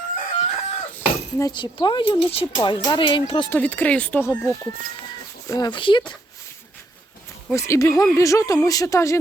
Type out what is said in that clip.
Не чіпаю, не чіпаю. Зараз я їм просто відкрию з того боку вхід. Ось і бігом біжу, тому що та жінка.